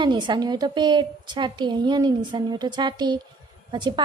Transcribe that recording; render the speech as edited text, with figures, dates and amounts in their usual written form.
નિશાની હોય તો પેટ, છાતી, અહીંયાની નિશાની હોય તો છાતી. પછી.